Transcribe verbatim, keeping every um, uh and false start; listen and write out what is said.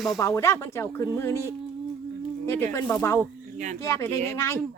เบาๆได้เพิ่นจะเอาขึ้นมือนี้ เฮ็ดให้เพิ่นเบาๆแก้ไปได้ง่ายๆ